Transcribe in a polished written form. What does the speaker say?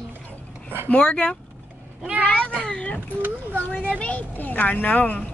Morgan? I know.